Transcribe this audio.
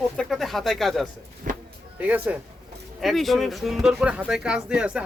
প্রত্যেকটাতে হাতায় কাজ আছে, ঠিক আছে? একদমই সুন্দর করে হাতায় কাজ দিয়ে আছে।